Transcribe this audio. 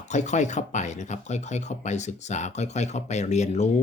ค่อยๆเข้าไปนะครับ ค่อยๆเข้าไปศึกษา ค่อยๆเข้าไปเรียนรู้